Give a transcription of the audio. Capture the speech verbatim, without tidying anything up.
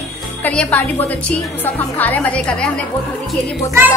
करिए पार्टी बहुत अच्छी, सब हम खा रहे हैं, मजे कर रहे हैं। हमने बहुत होली खेली, बहुत।